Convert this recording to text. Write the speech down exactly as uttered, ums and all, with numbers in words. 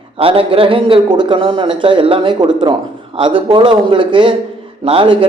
ஆனால் கிரகங்கள் கொடுக்கணும்னு நினச்சா எல்லாமே கொடுத்துரும். அதுபோல் உங்களுக்கு நாலு.